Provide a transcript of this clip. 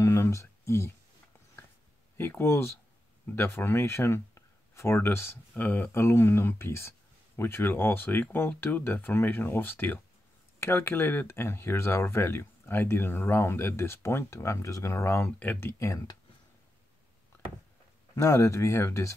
Aluminum's E equals deformation for this aluminum piece, which will also equal to deformation of steel. Calculate it, and here's our value. I didn't round at this point, I'm just gonna round at the end. Now that we have this